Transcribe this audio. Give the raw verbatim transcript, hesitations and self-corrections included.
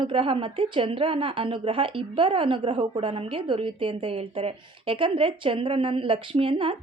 ಅನುಗ್ರಹ ಮತ್ತು ಚಂದ್ರನ ಅನುಗ್ರಹ, ಇಬ್ಬರ ಅನುಗ್ರಹವೂ ಕೂಡ ನಮಗೆ ದೊರೆಯುತ್ತೆ ಅಂತ ಹೇಳ್ತಾರೆ. ಯಾಕಂದರೆ ಚಂದ್ರನ ಲಕ್ಷ್ಮಿಯನ್ನು.